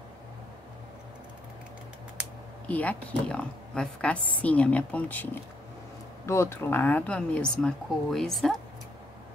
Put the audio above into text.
E aqui, ó, vai ficar assim a minha pontinha. Do outro lado, a mesma coisa.